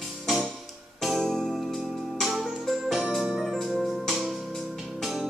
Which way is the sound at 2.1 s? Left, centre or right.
Centre.